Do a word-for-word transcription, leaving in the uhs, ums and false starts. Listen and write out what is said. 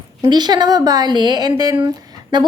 Hindi siya nababali and then